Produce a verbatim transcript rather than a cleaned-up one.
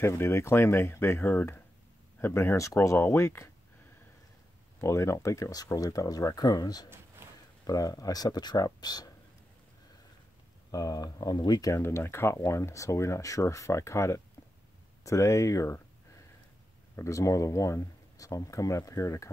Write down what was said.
Activity. They claim they, they heard, have been hearing squirrels all week. Well, they don't think it was squirrels. They thought it was raccoons. But uh, I set the traps uh, on the weekend and I caught one. So we're not sure if I caught it today or, or there's more than one. So I'm coming up here to kind